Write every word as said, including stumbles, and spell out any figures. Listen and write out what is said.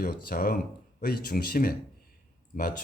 자음의 중심에 맞추.